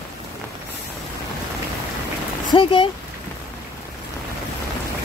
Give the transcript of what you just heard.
세 개?